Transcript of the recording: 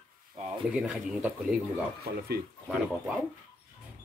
Waaw. Na génne xaj yi ñu toj ko léegi mu gaaw. Wala fii. Maa la ko wax, waaw.